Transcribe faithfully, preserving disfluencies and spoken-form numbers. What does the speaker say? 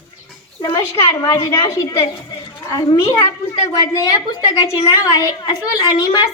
नमस्कार, माझे नाव शीतल. मी हा पुस्तक वाचले. या पुस्तकाचे नाव आहे अस्वल आणि मासा.